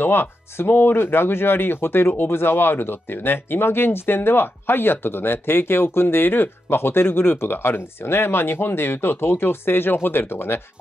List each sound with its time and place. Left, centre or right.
0.0 s speech: left